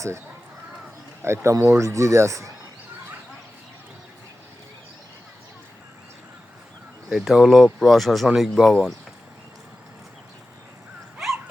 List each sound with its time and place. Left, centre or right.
1.2 s speech: right
7.1 s speech: centre
11.2 s dog: centre